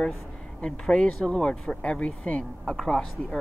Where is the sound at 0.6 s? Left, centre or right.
Centre.